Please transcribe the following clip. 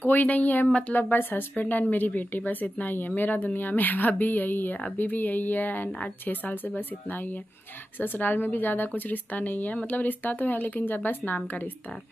कोई नहीं है, मतलब बस हस्बैंड एंड मेरी बेटी, बस इतना ही है मेरा दुनिया में। अभी यही है, अभी भी यही है एंड आज 6 साल से बस इतना ही है। ससुराल में भी ज़्यादा कुछ रिश्ता नहीं है, मतलब रिश्ता तो है लेकिन जब बस नाम का रिश्ता है।